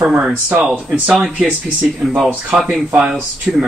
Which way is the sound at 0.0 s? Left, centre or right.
Centre.